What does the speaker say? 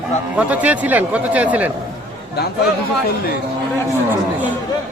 কত চেয়েছিলেন? কত চেয়েছিলেন? দাম প্রায় 240।